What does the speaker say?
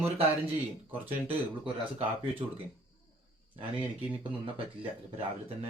ഒരു കാര്യം ചെയ്യും, കുറച്ച് കഴിഞ്ഞിട്ട് ഇവൾക്ക് ഒരു ഗ്ലാസ് കാപ്പി വെച്ച് കൊടുക്കേ. എനിക്ക് ഇനിയിപ്പം നിന്നാ പറ്റില്ല, ഇപ്പൊ രാവിലെ തന്നെ.